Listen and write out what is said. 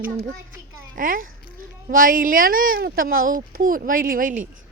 വൈലിയാണ് Muthamma, വൈലി വൈലി.